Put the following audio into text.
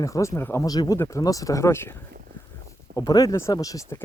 Розмірах, а може і буде приносити гроші. Обери для себе щось таке.